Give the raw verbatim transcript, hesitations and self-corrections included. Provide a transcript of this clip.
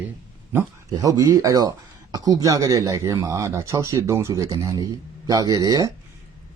နော်ကဲဟုတ်ပြီ။အဲ့တော့အခုပြခဲ့တဲ့ live ထဲမှာဒါခြောက်ရှစ်သုံးဆိုတဲ့ဂဏန်းလေးပြခဲ့တယ်။